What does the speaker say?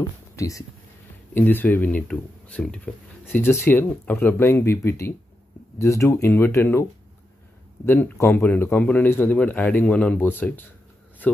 TC. In this way we need to simplify. See, just here after applying BPT, just do invertendo, then componendo. Component is nothing but adding 1 on both sides. So